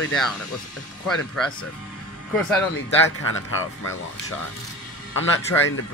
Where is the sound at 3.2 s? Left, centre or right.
Left.